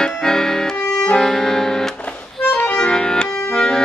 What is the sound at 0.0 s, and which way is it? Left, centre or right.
Music, centre.